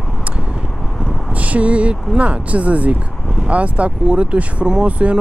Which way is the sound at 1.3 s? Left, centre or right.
Right.